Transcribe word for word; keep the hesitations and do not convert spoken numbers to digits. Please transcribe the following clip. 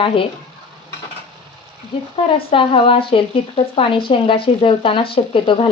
आहे. जितका रस्सा हवा असेल तितकंच पाणी शेंगा शिजवताना शक्यतो घाला.